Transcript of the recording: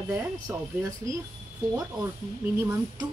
There, so obviously 4 or minimum 2.